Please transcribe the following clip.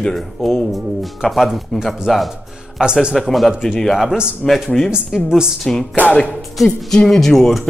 Ou o Capado Encapuzado. A série será comandada por J.J. Abrams, Matt Reeves e Bruce Timm. Cara, que time de ouro!